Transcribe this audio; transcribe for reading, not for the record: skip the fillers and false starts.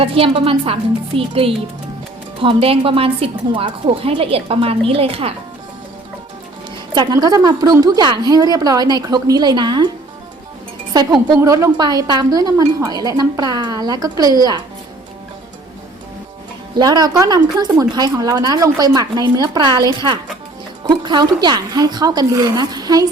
ระเทียมประมาณ 3-4 กลีบ หอมแดงประมาณ 10 หัวโขลกให้ละเอียดประมาณนี้เลยค่ะ จากนั้นก็จะมาปรุงทุกอย่างให้เรียบร้อยในครกนี้เลยนะ ใส่ผงปรุงรสลงไปตามด้วยน้ำมันหอยและน้ำปลาและก็เกลือ แล้วเราก็นำเครื่องสมุนไพรของเรานะ ลงไปหมักในเนื้อปลาเลยค่ะ คลุกเคล้าทุกอย่างให้เข้ากันดีเลยนะ ให้